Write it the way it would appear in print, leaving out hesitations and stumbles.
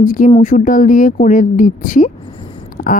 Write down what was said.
আজকে মুসুর ডাল দিয়ে করে দিচ্ছি।